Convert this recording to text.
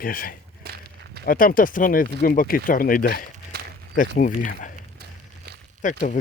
Pierzej. A tamta strona jest w głębokiej czarnej D. Tak mówiłem. Tak to wygląda.